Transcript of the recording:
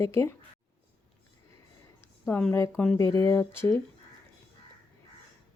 থেকে। তো আমরা এখন বেরিয়ে যাচ্ছি।